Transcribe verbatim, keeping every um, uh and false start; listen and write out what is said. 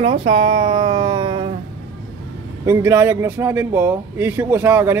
No, sa yung diniagnose natin po, issue po sa ganito.